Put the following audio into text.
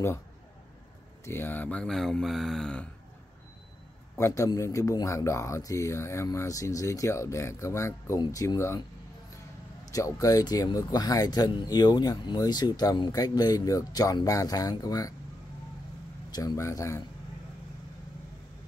Rồi. Thì bác nào mà quan tâm đến cái bông hạc đỏ thì em xin giới thiệu để các bác cùng chiêm ngưỡng. Chậu cây thì mới có hai thân yếu nhá, mới sưu tầm cách đây được tròn 3 tháng các bác, tròn 3 tháng.